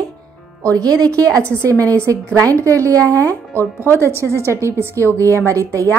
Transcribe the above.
और ये देखिए अच्छे से मैंने इसे ग्राइंड कर लिया है और बहुत अच्छे से चटनी पिसकी हो गई है हमारी तैयार।